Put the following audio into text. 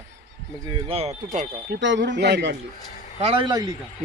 म्हणजे तुटाळ का? तुटाळ भरून काढली का? नाही काढली. काढावी लागली का?